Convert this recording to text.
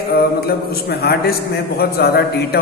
मतलब उसमें hard disk में बहुत ज़्यादा डेटा।